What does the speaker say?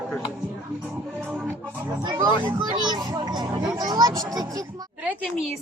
Божі корівки, не толочте тих. Третє місце.